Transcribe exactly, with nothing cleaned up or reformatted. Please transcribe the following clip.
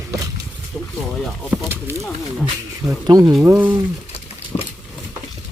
Chống hưởng.